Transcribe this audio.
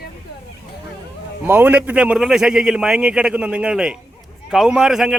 മൗനത്തിന്റെ മൃദുലശയ്യയിൽ മയങ്ങിക്കിടക്കുന്ന നിങ്ങളെ കൗമാര.